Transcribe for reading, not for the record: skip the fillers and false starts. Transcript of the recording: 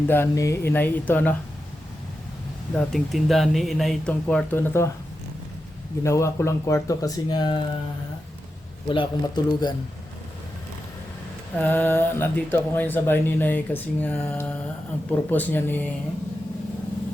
Tindahan ni Inay ito, no? Dating tindahan ni Inay itong kwarto na to. Ginawa ko lang kwarto kasi nga wala akong matulugan. Nandito ako ngayon sa bahay ni Inay kasi nga ang purpose niya ni.